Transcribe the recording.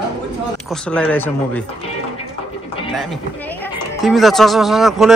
कस्तो लागिरहेछ मुभी? दामी। तिमी त चस्मा सस्मा खोलेर।